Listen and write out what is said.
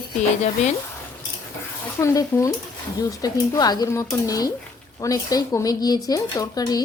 পেয়ে যাবেন। এখন দেখুন জুসটা কিন্তু আগের মতো নেই, অনেকটাই কমে গিয়েছে। তরকারি।